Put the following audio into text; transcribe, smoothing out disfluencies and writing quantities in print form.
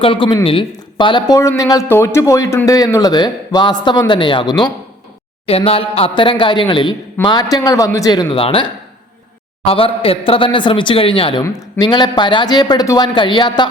മുന്നിൽ പലപ്പോഴും നിങ്ങൾ തോറ്റുപോയിട്ടുണ്ട് എന്നുള്ളത് വാസ്തവം തന്നെയാകുന്നു. എന്നാൽ അത്തരം കാര്യങ്ങളിൽ മാറ്റങ്ങൾ വന്നു ചേരുന്നതാണ്. അവർ എത്ര തന്നെ ശ്രമിച്ചു കഴിഞ്ഞാലും നിങ്ങളെ പരാജയപ്പെടുത്തുവാൻ കഴിയാത്ത